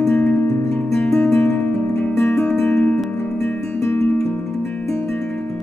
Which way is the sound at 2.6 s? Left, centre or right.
Left.